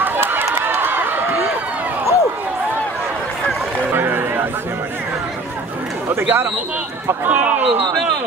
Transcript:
Oh, yeah, I see him. Oh, they got him. Oh, no!